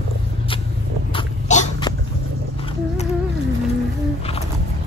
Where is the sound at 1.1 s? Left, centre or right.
Centre.